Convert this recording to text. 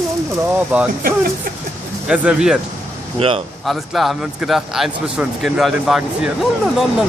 Lalalala, Wagen 5. Reserviert. Gut. Ja. Alles klar, haben wir uns gedacht, 1 bis 5, gehen wir halt in Wagen 4. Lalalala.